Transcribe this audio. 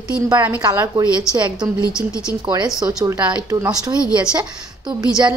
তিনবার আমি কালার করিয়েছি একদম ব্লিচিং টিচিং করে, সো চুলটা একটু নষ্ট হয়ে গিয়েছে। তো ভিজালে।